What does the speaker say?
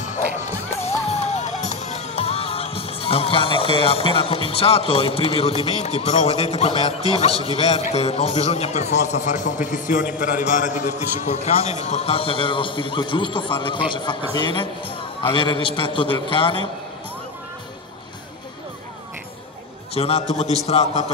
È un cane che ha appena cominciato i primi rudimenti, però vedete com'è attiva, si diverte, non bisogna per forza fare competizioni per arrivare a divertirsi col cane, l'importante è avere lo spirito giusto, fare le cose fatte bene, avere il rispetto del cane. Si è un attimo distratta.